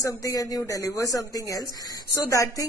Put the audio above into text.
Something and you deliver something else. So that thing.